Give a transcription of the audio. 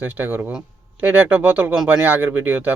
চেষ্টা করব। তো এটা একটা বোতল কোম্পানি, আগের ভিডিওতে।